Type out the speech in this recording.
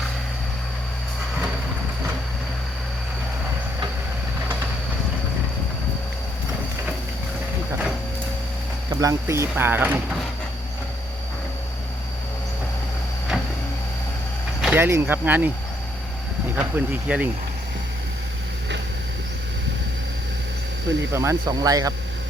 นี่ครับ กำลังตีป่าครับนี่ clearing ครับงานนี้ นี่ครับพื้นที่ clearing พื้นที่ประมาณ2 ไร่ครับ